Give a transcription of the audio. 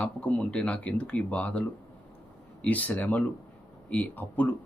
జ్ఞాపకం ఉంటే నాకెందుకు ఈ బాధలు, ఈ శ్రమలు, ఈ అప్పులు?